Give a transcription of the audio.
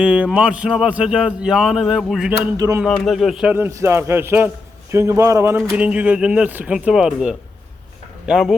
Marşına basacağız. Yağını ve bujilerin durumlarını da gösterdim size arkadaşlar. Çünkü bu arabanın birinci gözünde sıkıntı vardı. Yani bu